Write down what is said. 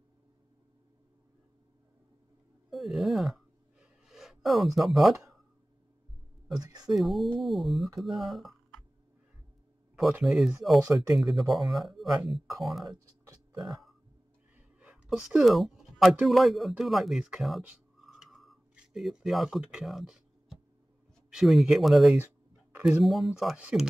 Yeah, that one's not bad. As you can see, ooh, look at that. Unfortunately, it is also dinged in the bottom right hand corner, just there. But still, I do like these cards. They are good cards. Assuming you get one of these Prism ones, I assume.